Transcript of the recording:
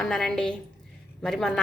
ఉన్నానండి. మరి మొన్న.